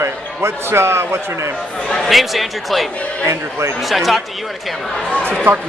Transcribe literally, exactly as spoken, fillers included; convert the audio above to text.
What's uh, what's your name? Name's Andrew Clayton. Andrew Clayton. Should I talk to you or the camera? Just talk to